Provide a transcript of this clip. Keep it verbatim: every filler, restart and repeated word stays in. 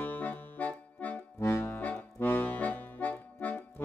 (no speech)